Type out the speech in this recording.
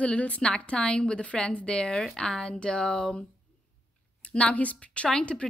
A little snack time with the friends there, and now he's trying to